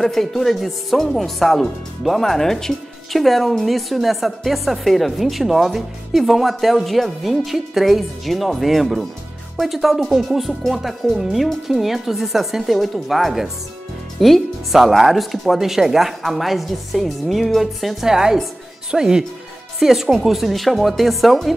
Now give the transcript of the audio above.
Prefeitura de São Gonçalo do Amarante tiveram início nessa terça-feira, 29, e vão até o dia 23 de novembro. O edital do concurso conta com 1.568 vagas e salários que podem chegar a mais de R$ 6.800. Isso aí. Se este concurso lhe chamou a atenção,